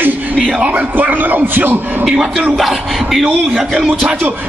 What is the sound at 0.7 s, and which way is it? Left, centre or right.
A man's voice, right.